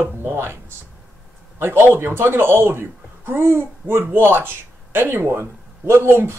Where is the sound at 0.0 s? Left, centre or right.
Right.